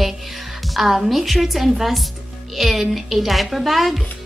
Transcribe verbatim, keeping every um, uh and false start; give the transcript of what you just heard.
Uh, make sure to invest in a diaper bag.